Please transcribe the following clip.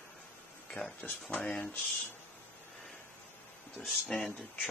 Cactus plants, the standard.